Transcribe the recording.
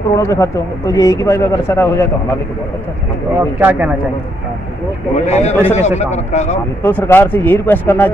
करोड़ों रुपए खर्च होंगे, तो ये एक ही बार में अगर सारा हो जाए तो हमारे लिए तो बहुत अच्छा है। तो आप क्या कहना चाहेंगे? हम तो सरकार से यही रिक्वेस्ट करना।